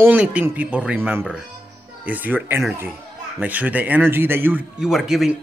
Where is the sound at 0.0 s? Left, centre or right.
Centre.